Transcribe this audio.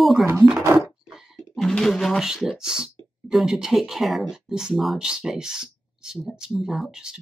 Foreground, I need a wash that's going to take care of this large space. So let's move out just a